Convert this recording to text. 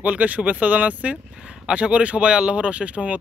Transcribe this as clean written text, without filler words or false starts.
সকলকে শুভেচ্ছা জানাচ্ছি। আশা করি সবাই আল্লাহর অশেষ রহমত।